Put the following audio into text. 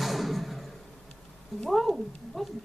Wow, what?